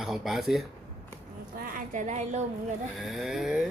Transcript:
ของป๋าสิ ของป้าอาจจะได้ล่มก็ได้ เอ้